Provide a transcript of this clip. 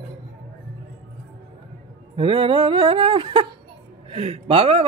अरे अरे अरे अरे, भागो।